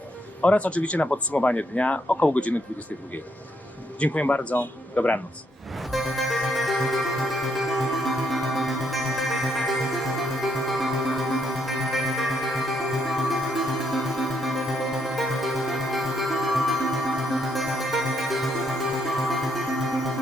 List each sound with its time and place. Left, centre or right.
0.4 s speech: left
4.0 s speech: left
5.9 s music: centre